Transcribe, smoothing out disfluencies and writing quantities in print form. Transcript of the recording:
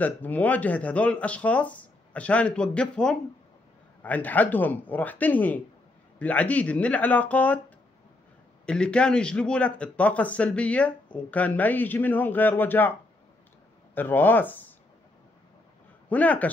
بمواجهة هذول الأشخاص عشان توقفهم عند حدهم، وراح تنهي العديد من العلاقات اللي كانوا يجلبوا لك الطاقة السلبية وكان ما يجي منهم غير وجع الراس. هناك.